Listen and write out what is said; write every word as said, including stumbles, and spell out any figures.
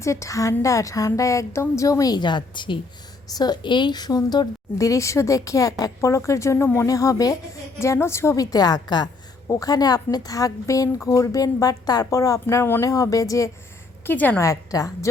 যে ঠান্ডা ঠান্ডায় একদম জমেই যাচ্ছি। সো এই সুন্দর দৃশ্য দেখে এক পলকের জন্য মনে হবে যেন ছবিতে আঁকা। ওখানে আপনি থাকবেন, ঘুরবেন, বাট তারপরও আপনার মনে হবে যে কি যেন একটা।